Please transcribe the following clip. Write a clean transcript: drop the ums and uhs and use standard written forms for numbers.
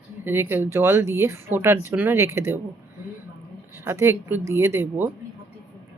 রেখে জল দিয়ে ফোটার জন্য রেখে দেবো। সাথে একটু দিয়ে দেব।